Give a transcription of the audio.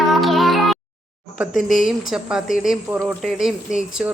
അപ്പത്തിന്റെയും ചപ്പാത്തിയുടെയും പൊറോട്ടയുടെയും നെയ്ച്ചോറ്.